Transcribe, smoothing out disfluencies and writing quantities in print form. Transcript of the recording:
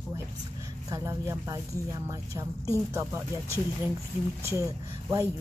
Wipes. Kalau yang bagi yang macam think about your children future, why you